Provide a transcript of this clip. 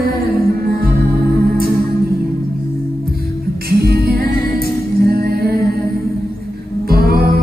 The money is, but can't live.